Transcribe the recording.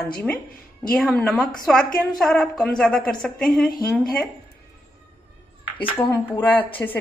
में ये हम नमक स्वाद के अनुसार आप कम ज़्यादा कर सकते हैं। हींग है, इसको हम पूरा अच्छे से।